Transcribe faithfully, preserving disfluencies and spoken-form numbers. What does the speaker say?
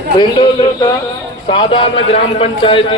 రెండో విడత సాధారణ గ్రామ పంచాయతీ.